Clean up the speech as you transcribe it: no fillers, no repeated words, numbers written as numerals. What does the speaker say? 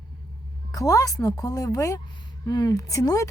Класно, коли ви цінуєте.